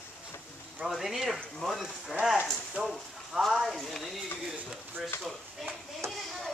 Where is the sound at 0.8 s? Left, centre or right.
Centre.